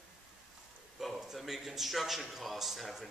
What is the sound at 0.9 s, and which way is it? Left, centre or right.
A man's voice, centre.